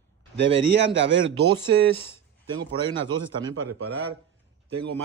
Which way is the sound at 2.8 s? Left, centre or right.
Centre.